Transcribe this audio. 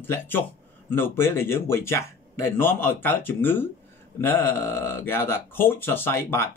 ធ្លាក់ចុះនៅពេលដែលយើងវ័យចាស់ ដែលនាំឲ្យកើតជំងឺណា គេហៅថាខូចសរសៃបាត។